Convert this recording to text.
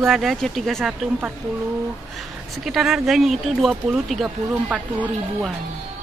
Ada C31 40. Sekitar harganya itu 20, 30, 40 ribuan.